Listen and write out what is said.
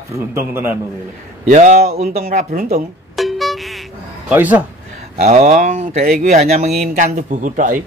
Beruntung tenan kowe. Ya untung ra beruntung. Kok iso? Wong dhek kuwi hanya menginginkan tubuhku tok iki.